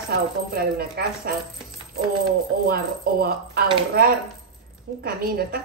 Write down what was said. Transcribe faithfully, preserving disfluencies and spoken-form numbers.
O compra de una casa, o, o, o ahorrar un camino. Estás